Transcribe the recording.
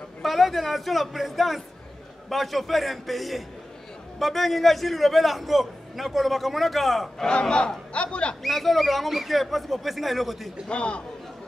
Palais de la Nation, la présidence, bachauffeur impayé babengi ngai Jili, lobela yango. Nakolobaka monaka, nazolobela yango moke mpasi bopesi ngai eloko te.